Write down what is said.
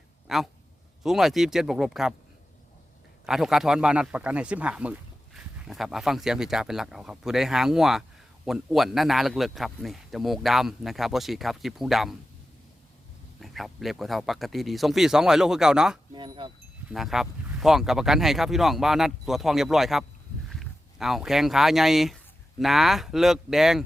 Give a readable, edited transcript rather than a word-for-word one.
เอา สูง147บวกลบครับ ขาถกขาถอนบานัดประกันให้15มื้อ นะครับเอาฟังเสียงพี่จาเป็นหลักเอาครับผู้ใดหางัวอ้วนๆหนาๆเลิกๆครับนี่จมูกดำนะครับบ่ฉีกครับคลิปหูดำ นะครับเล็บก็เท่าปกติดีส่งฟรี200โลคือเก่าเนาะ แม่นครับ นะครับท้องกับประกันให้ครับพี่น้องบ้าวนัดตัวท้องเรียบร้อยครับ เอาแข้งขาใหญ่หนาเลิกแดง